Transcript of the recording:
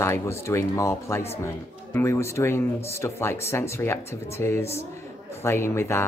I was doing more placement. And we was doing stuff like sensory activities, playing with